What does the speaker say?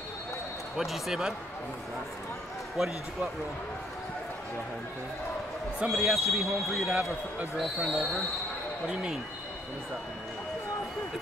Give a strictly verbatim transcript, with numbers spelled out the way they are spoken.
What did you say, bud? When is that rule? What did you? What rule? The home thing? Somebody has to be home for you to have a, a girlfriend over. What do you mean? When is that rule?